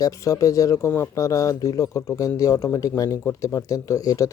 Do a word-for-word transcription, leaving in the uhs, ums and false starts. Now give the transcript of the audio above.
ট্যাপসোয়াপে যেরকম আপনারা দুই লক্ষ টোকেন দিয়ে অটোমেটিক মাইনিং করতে পারতেন, তো এটা।